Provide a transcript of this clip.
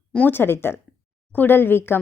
மூச்சடைத்தல், குடல் வீக்கம்.